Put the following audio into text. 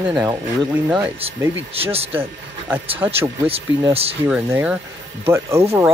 Out really nice. Maybe just a touch of wispiness here and there, but overall